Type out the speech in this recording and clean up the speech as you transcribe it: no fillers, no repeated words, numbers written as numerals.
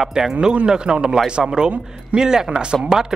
ទាំងនោះនៅក្នុងតម្លៃសមរម្យមានលក្ខណៈសម្បត្តិ។